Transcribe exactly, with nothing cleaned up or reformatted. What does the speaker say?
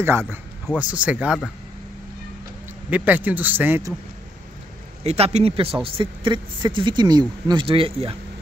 Rua sossegada, bem pertinho do centro. Ele tá pedindo, pessoal, cento e vinte mil nos dois aí.